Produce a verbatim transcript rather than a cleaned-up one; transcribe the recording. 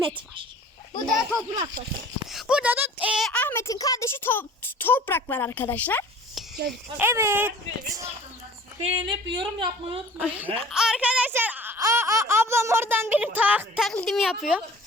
Ahmet var. Bu da Toprak var. Burada da e, Ahmet'in kardeşi to- Toprak var arkadaşlar. Evet. Beğenip yorum yapmayı unutmayın. Arkadaşlar a- a- ablam oradan benim ta- taklidimi yapıyor.